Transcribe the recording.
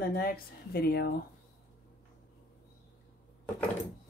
The next video.